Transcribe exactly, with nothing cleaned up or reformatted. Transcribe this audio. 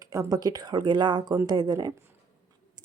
ಬಕೆಟ್ಗಳಿಗೆಲ್ಲ ಹಾಕ್ಕೊತಾ ಇದ್ದಾರೆ.